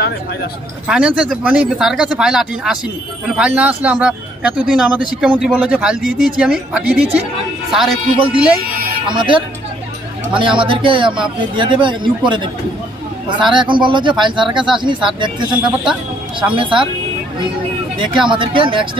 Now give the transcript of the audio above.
ফাইন্যান্সে মানে স্যারের কাছে ফাইল আসেনি। মানে ফাইল না আসলে আমরা এতদিন আমাদের শিক্ষামন্ত্রী বললো যে ফাইল দিয়ে দিয়েছি, আমি পাঠিয়ে দিয়েছি, স্যার অ্যাপ্রুভাল দিলেই আমাদেরকে আপনি দিয়ে দেবে, নিয়োগ করে দেবে। তো স্যার এখন বললো যে ফাইল স্যারের কাছে আসেনি, স্যার দেখতেছেন ব্যাপারটা, সামনে স্যার দেখে আমাদেরকে নেক্সট।